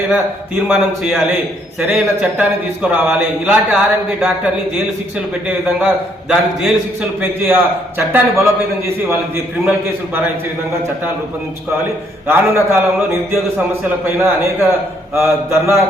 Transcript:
తీర్మానం చేయాలి, సరైన చట్టాన్ని తీసుకురావాలి. ఇలాంటి ఆర్అండ్బి డాక్టర్ని జైలు శిక్షలు పెట్టే విధంగా దానికి జైలు శిక్షలు పెంచి ఆ చట్టాన్ని బలోపేతం చేసి వాళ్ళకి క్రిమినల్ కేసులు బనాయించే విధంగా చట్టాలు రూపొందించుకోవాలి. రానున్న కాలంలో నిరుద్యోగ సమస్యలపైన అనేక ధర్నా.